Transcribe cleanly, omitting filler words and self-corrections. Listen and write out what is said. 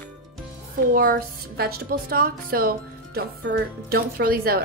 For vegetable stock, so don't throw these out.